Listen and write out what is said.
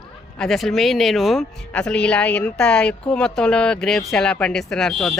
అది అసలు మెయిన్ నేను అసలు ఇలా ఇంత ఎక్కువ మొత్తంలో గ్రేప్స్ ఎలా పండిస్తున్నారు చూద్దాం.